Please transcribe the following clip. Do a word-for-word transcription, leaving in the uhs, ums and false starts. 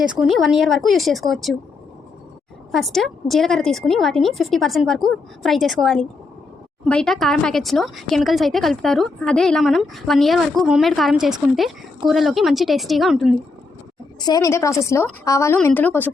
చేసుకుని one year వరకు use చేసుకోవచ్చు. ఫస్ట్ జీలకర్ర తీసుకుని వాటిని ఫిఫ్టీ పర్సెంట్ వరకు ఫ్రై చేసుకోవాలి. బయట కారం ప్యాకెట్స్లో కెమికల్స్ అయితే కలుపుతారు. అదే ఇలా మనం వన్ ఇయర్ వరకు హోమ్ మేడ్ కారం చేసుకుంటే కూరలోకి మంచి టేస్టీగా ఉంటుంది. సేమ్ ఇదే ప్రాసెస్లో ఆవాలు, మెంతులు, పసుపు.